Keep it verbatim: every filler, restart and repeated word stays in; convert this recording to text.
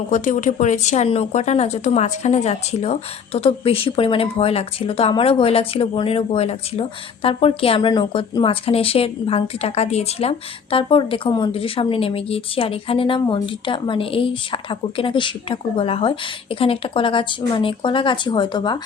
নৌকোতে উঠে পড়েছি। আর নৌকাটা না যত মাঝখানে যাচ্ছিল তত বেশি পরিমাণে ভয় লাগছিল। তো আমারও ভয় লাগছিল, বোনেরও ভয় লাগছিল। তারপর কি আমরা নৌকো মাঝখানে এসে ভাঙতি টাকা দিয়েছিলাম। তারপর দেখো মন্দিরের সামনে নেমে গিয়েছি। আর এখানে না মন্দিরটা মানে এই ঠাকুরকে নাকি শিব ঠাকুর বলা হয়। এখানে একটা কলা গাছ, মানে কলা গাছই হয়তো বা।